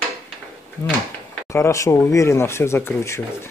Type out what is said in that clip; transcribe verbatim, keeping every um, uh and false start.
Ну, хорошо, уверенно все закручивает.